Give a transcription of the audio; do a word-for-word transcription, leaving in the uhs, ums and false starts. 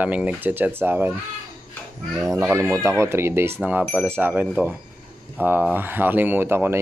Maraming nagchat-chat sa akin. Kaya nakalimutan ko, three days na nga pala sa akin to. Ah, nakalimutan ko na.